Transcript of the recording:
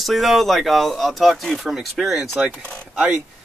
Though, like I'll talk to you from experience. Like I